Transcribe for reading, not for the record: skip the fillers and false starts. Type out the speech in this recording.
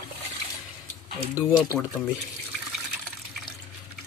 மெதுவாக போடு தம்பி.